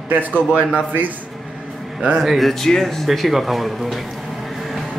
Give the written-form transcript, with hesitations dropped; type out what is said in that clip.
Tesco boy Nafis. Cheers. বেশি কথা বলো তুমি।